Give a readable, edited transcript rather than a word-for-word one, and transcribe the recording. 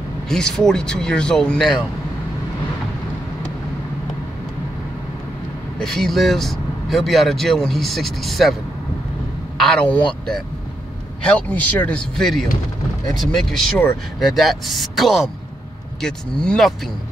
He's 42 years old now. If he lives, he'll be out of jail when he's 67. I don't want that. Help me share this video and to making sure that that scum gets nothing.